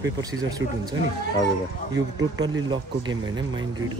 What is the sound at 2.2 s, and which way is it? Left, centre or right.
Speech, centre.